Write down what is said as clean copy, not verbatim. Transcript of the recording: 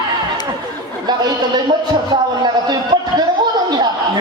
लागा इथं लय मच्छर चावल लागा, तुम्ही पटकन बोलून घ्या.